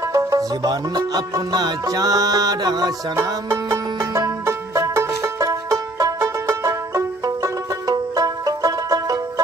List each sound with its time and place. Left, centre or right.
0.1 s music: right
3.2 s music: right
6.2 s banjo: right
7.4 s banjo: right